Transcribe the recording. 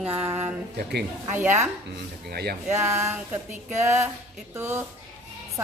Dengan daging ayam. Daging ayam. Yang ketiga itu.